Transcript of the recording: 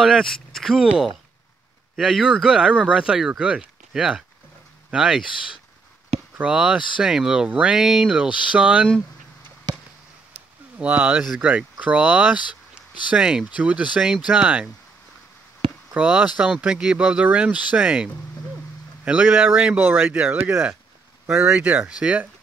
That's cool. Yeah, you were good. I remember I thought you were good. Yeah. Nice. Cross, same. Little rain, little sun. Wow, this is great. Cross, same. Two at the same time. Cross, thumb and pinky above the rim, same. And look at that rainbow right there. Look at that. Right there. See it?